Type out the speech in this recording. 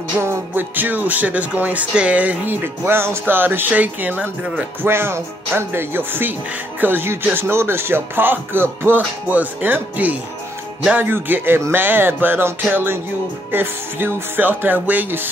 Room with you, shit is going steady. The ground started shaking under the ground, under your feet, 'cause you just noticed your pocketbook was empty. Now you getting mad, but I'm telling you, if you felt that way.